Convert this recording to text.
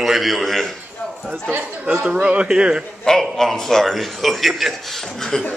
Lady over here. That's the road here. Oh, I'm sorry.